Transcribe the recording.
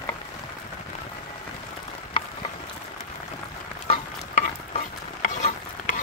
(no speech)